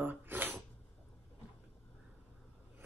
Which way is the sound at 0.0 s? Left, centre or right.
Right.